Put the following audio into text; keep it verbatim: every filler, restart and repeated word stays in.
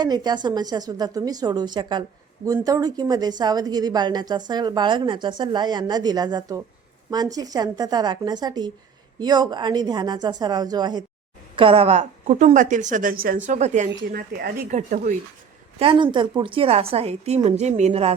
त्या समस्यासुद्धा तुम्ही सोडवू शकाल. गुंतवणुकीमध्ये सावधगिरी बाळण्याचा सल बाळगण्याचा सल्ला यांना दिला जातो. मानसिक शांतता राखण्यासाठी योग आणि ध्यानाचा सराव जो आहे करावा. कुटुंबातील सदस्यांसोबत यांचे नाते अधिक घट्ट होईल. त्यानंतर पुढची रास आहे ती म्हणजे मीन रास.